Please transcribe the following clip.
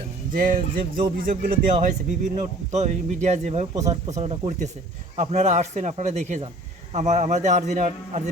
যে যে যে অভিযোগগুলো দেওয়া হয়েছে বিভিন্ন মিডিয়া যেভাবে প্রচারণা করতেছে, আপনারা আসছেন, আপনারা দেখে যান। আমাদের আরজিনা।